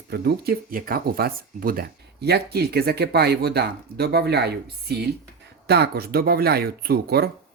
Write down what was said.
Продуктів, яка у вас буде. Як тільки закипає вода, додаю сіль, також додаю цукор.